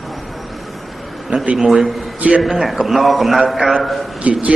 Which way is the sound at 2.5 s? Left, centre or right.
Centre.